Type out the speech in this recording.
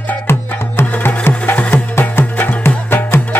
(no speech)